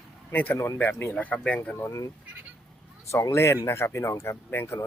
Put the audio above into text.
ในถนนแบบนี้แหละครับ แบ่งถนน สองเลนนะครับ พี่น้องครับแบ่งถนน